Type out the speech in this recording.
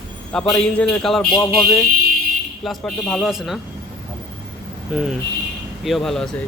তারপরে ইঞ্জিনের colour Bob হবে। ক্লাস পার্ট তো ভালো আছে না? ইয়েও ভালো আছে।